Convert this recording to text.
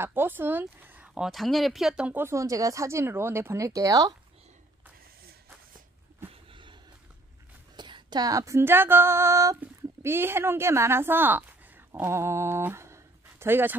꽃은 작년에 피었던 꽃은 제가 사진으로 내보낼게요. 자, 분작업이 해놓은 게 많아서 저희가